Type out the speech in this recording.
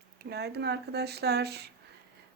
Günaydın arkadaşlar.